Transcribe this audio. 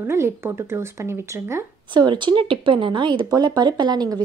Lid போட்டு close பண்ணி விட்டுருங்க. ஸோ ஒரு சின்ன டிப் என்னென்னா, இது போல் பருப்பெல்லாம் நீங்கள்